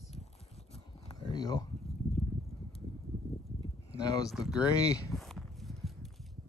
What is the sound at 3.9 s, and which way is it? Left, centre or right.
Speech, centre.